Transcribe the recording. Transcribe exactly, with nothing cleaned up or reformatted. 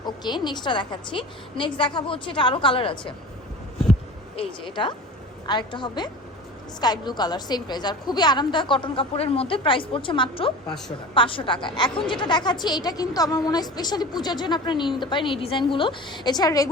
ওকে, নেক্সটটা দেখাচ্ছি। নেক্সট দেখাবো হচ্ছে, এটা আরও কালার আছে। এই যে এটা আরেকটা হবে sky blue colour, same price. আর খুবই আরামদায়ক কটন কাপড়ের মধ্যে, প্রাইস পড়ছে মাত্র পাঁচশো টাকা। পাঁচশো টাকা। এখন যেটা দেখাচ্ছি, এটা কিন্তু আমার মনে হয় স্পেশালি পূজার জন্য আপনারা নিয়ে নিতে পারেন এই ডিজাইনগুলো। এছাড়া।